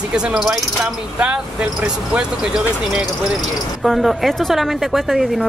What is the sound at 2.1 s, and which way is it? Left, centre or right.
Speech, centre.